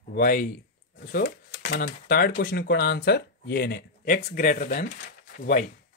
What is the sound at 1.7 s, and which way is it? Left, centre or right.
Speech, left.